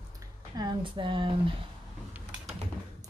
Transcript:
And then